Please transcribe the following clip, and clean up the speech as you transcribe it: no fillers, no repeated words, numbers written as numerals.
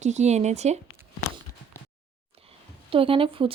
কী কী এনেছে। তো এখানে।